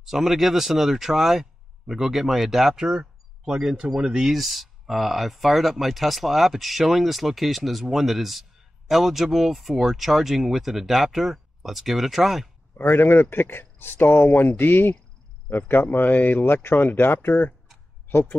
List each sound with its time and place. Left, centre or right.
0.0 s speech: centre
12.7 s speech: left